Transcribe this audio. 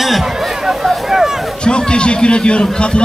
Evet. Çok teşekkür ediyorum. Katılan